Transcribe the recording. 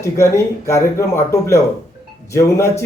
ठिकाणी कार्यक्रम आटोपल्यावर जेवणाची.